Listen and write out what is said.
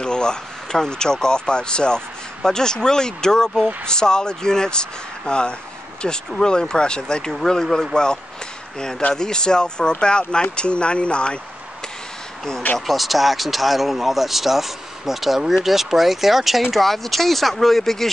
It'll turn the choke off by itself. But just really durable, solid units. Just really impressive. They do really, really well. And these sell for about $19.99, and plus tax and title and all that stuff. But rear disc brake. They are chain drive. The chain's not really a big issue.